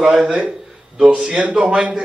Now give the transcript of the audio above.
Través de 220.